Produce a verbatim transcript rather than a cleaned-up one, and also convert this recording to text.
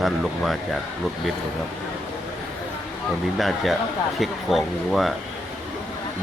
ท่านลงมาจากรถเบนซ์นะครับ ตอนนี้น่าจะเช็คของว่า